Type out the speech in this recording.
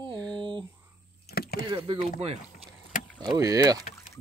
Ooh, look at that big old brim. Oh yeah.